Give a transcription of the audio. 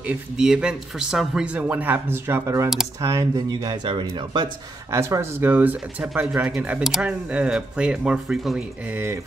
If the event for some reason one happens to drop at around this time, then you guys already know. But as far as this goes, Tenpai Dragon, I've been trying to play it more frequently.